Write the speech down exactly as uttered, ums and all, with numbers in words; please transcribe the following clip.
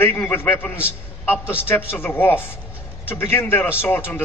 Laden with weapons up the steps of the wharf to begin their assault on the